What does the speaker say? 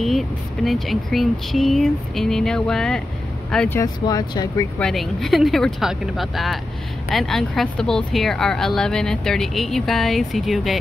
Spinach and cream cheese. And you know what? I just watched a Greek wedding and they were talking about that. And Uncrustables here are 11.38, you guys. You do get